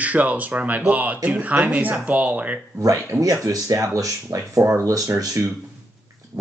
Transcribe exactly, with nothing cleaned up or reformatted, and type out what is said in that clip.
Shows where I'm like, oh, dude, Well, and we- and we Jaime's a have- baller. Right, and we have to establish, like, for our listeners who